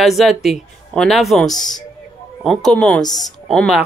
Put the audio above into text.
Aza te. On avance, on commence, on marche.